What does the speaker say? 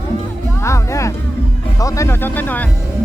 อ้าวเนี่ยโชว์เต้นหน่อยโชว์เต้นหน่อย